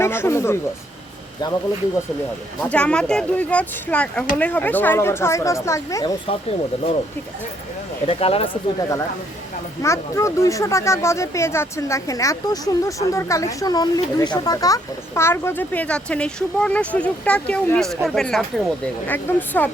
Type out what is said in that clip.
সুন্দর। 2 গজ, জামাগুলো 2 গজ হলে হবে। মাত্র 200 টাকা। জামাতে 2 গজ হলে হবে, শাড়িতে একদম all over কাজ করা 6 গজ লাগবে। কাপড়। এবং সফটের মধ্যে নরম। ঠিক আছে। এটা কালার আছে দুইটা কালার। মাত্র 200 টাকা গজে পেয়ে যাচ্ছেন। দেখেন এত সুন্দর সুন্দর কালেকশন অনলি 200 টাকা পার গজে পেয়ে যাচ্ছেন। এই সুবর্ণ সুযোগটা কেউ মিস করবেন না। সফটের মধ্যে এগুলো। একদম সফট।